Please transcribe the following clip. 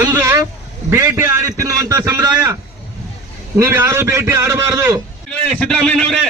ಒಂದು ಬೇಟೆ ಆಡಿ ತಿನ್ನುವಂತ ಸಮುದಾಯ. ನೀವು ಯಾರು ಭೇಟಿ ಆಡಬಾರದು. ಸಿದ್ದರಾಮಯ್ಯನವರೇ.